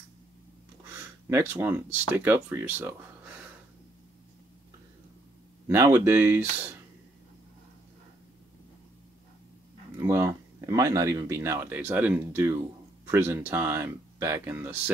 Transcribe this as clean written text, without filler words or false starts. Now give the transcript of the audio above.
Next one, stick up for yourself. Nowadays, well, it might not even be nowadays. I didn't do prison time back in the